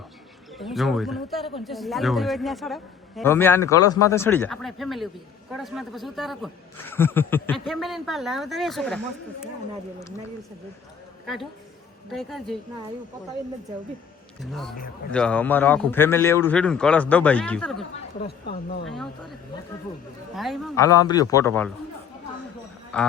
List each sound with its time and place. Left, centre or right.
0.5 s a man's voice: centre
12.1 s a man's voice: centre
15.1 s a man's voice: centre
18.2 s speech: left
20.3 s speech: centre
22.9 s a man's voice: centre